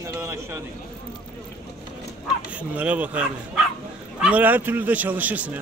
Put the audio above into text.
Liradan aşağı değil. Şunlara bak abi. Bunları her türlü de çalışırsın ya.